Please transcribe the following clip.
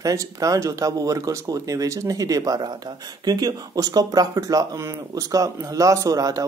France जो था वो वर्कर्स को उतने वेजेस नहीं दे पा रहा था क्योंकि उसका प्रॉफिट, उसका लॉस हो रहा था।